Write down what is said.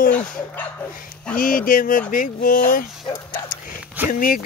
Yeah, that's my big boy. Come here.